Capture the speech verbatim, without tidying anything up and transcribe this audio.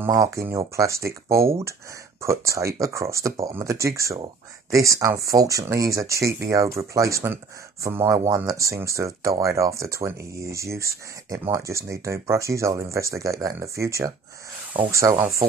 Marking your plastic board, put tape across the bottom of the jigsaw. This unfortunately is a cheaply old replacement for my one that seems to have died after twenty years use. It might just need new brushes. I'll investigate that in the future. Also, unfortunately,